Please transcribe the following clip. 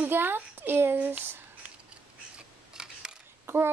We got is